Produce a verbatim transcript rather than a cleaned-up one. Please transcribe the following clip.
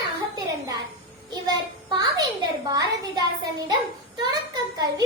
பிறந்தார். இவர் பாவேந்தர் பாரதிதாசனிடம் தொடக்க கல்வி.